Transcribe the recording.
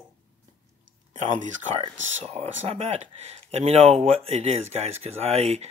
On these cards. So that's not bad. Let me know what it is, guys, because I